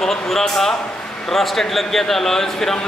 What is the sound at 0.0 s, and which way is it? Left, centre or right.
A man's voice, centre.